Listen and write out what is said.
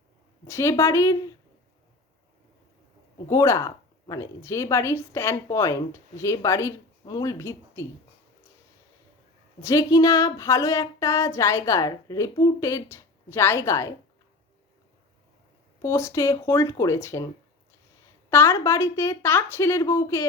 যে বাড়ির গোড়া, মানে যে বাড়ির স্ট্যান্ড পয়েন্ট, যে বাড়ির মূল ভিত্তি, যে কিনা ভালো একটা জায়গার রেপুটেড জায়গায় পোস্টে হোল্ড করেছেন, তার বাড়িতে তার ছেলের বউকে।